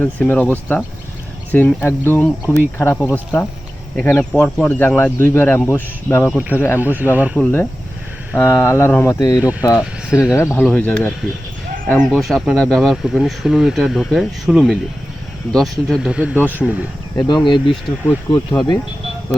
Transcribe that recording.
সিমের অবস্থা, সিম একদম খুবই খারাপ অবস্থা। এখানে পরপর জাংলায় দুইবার অ্যাম্বুশ ব্যবহার করতে হবে। অ্যাম্বুশ ব্যবহার করলে আল্লাহর রহমতে এই রোগটা সেরে যাবে, ভালো হয়ে যাবে আর কি। অ্যাম্বুশ আপনারা ব্যবহার করবেন 16 লিটার ঢোপে 16 মিলি, 10 লিটার ঢোপে 10 মিলি, এবং এই বিষটা প্রয়োগ করতে হবে।